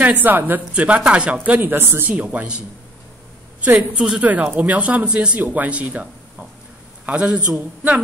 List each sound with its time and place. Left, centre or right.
0.0 s speech: right
2.0 s speech: centre
4.2 s speech: right
7.1 s speech: centre